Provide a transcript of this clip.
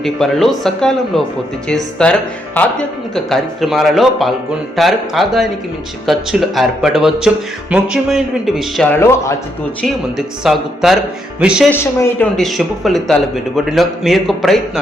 పనులు సకాలంలో పూర్తి చేస్తారు. ఆధ్యాత్మిక కార్యక్రమాలలో పాల్గొంటారు. ఆదాయానికి మించి ఖర్చులు ఏర్పడవచ్చు. ముఖ్యమైనటువంటి విషయాలలో ఆచితూచి ముందుకు సాగుతారు. విశేషమైనటువంటి శుభ ఫలితాలు వెలువడిలో మీ యొక్క ప్రయత్నం.